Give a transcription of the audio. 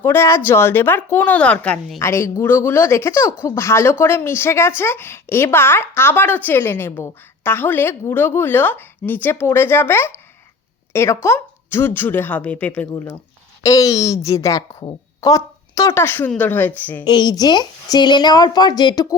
করে আর জল দেবার কোনো দরকার নেই। আর এই গুঁড়োগুলো দেখেছো খুব ভালো করে মিশে গেছে। এবার আবারও চেলে নেব, তাহলে গুঁড়োগুলো নিচে পড়ে যাবে, এরকম ঝুরঝুরে হবে পেঁপেগুলো। এই যে দেখো কতটা সুন্দর হয়েছে। এই যে চেলে নেওয়ার পর যেটুকু